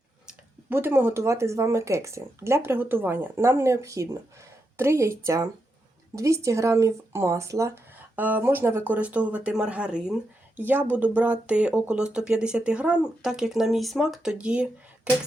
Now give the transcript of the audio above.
Будемо готувати з вами кекси. Для приготування нам необхідно 3 яйця, 200 г масла, можна використовувати маргарин. Я буду брати около 150 грам, так як на мій смак тоді кекс.